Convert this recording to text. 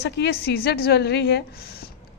जैसा कि ये सीजेड ज्वेलरी है।